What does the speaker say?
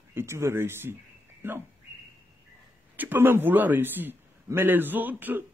Et tu veux réussir. Non. Tu peux même vouloir réussir, mais les autres